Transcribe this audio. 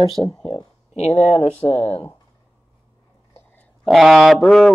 Anderson? Yep. Ian Anderson. Brewer.